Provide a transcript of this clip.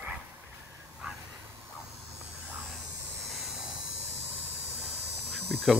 Should be coming.